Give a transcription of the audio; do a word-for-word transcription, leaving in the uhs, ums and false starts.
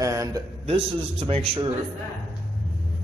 And this is to make sure. What is that?